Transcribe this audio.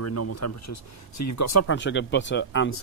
In normal temperatures. So you've got soft brown sugar, butter and